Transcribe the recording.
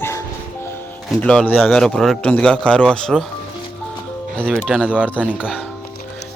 ఇంట్లో వాళ్ళది అగారో ప్రోడక్ట్ ఉందిగా, కారు వాషరు, అది పెట్టాను, అది వాడతాను ఇంకా.